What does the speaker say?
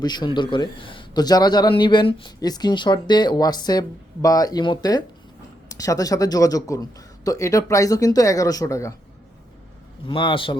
খুবই সুন্দর করে। তো যারা যারা নেবেন স্ক্রিনশট দিয়ে হোয়াটসঅ্যাপ বা ইমোতে সাথে সাথে যোগাযোগ করুন। তো এটার প্রাইসও কিন্তু 1100 টাকা। মাশাআল্লাহ।